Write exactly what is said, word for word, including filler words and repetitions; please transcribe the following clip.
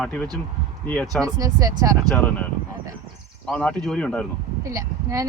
നാട്ടിൽ വെച്ചും ഈ H R business H R. H R തന്നെയായിരുന്നു. ആ നാട്ടിൽ ജോലി ഉണ്ടായിരുന്നു? ഇല്ല, ഞാൻ.